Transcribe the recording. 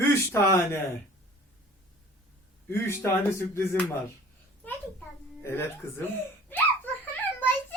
3 tane. 3 tane sürprizim var. Gerçekten mi? Evet kızım. Biraz hemen.